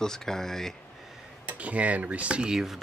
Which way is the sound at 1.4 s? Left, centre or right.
Right.